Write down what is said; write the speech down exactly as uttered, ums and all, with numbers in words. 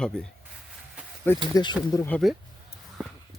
Polythene দিয়ে সুন্দরভাবে।